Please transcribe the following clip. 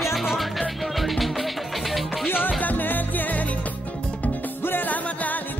Yo jamel jeeri gurel amadali.